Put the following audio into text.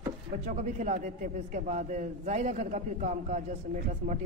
बच्चों को भी खिला देते हैं। फिर उसके बाद ज़ाहिर है घर का फिर काम काज समेटा समाटी।